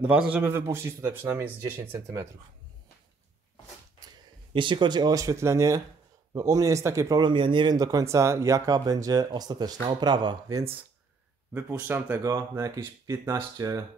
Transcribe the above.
No ważne, żeby wypuścić tutaj przynajmniej z 10 cm. Jeśli chodzi o oświetlenie, no u mnie jest taki problem, ja nie wiem do końca, jaka będzie ostateczna oprawa, więc wypuszczam tego na jakieś 15